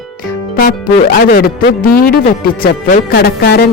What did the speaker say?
പപ്പു അതെടുത്ത് ബീഡി പറ്റിച്ചപ്പോൾ കടക്കാരൻ.